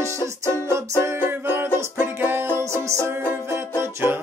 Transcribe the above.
Delicious to observe are those pretty gals who serve at the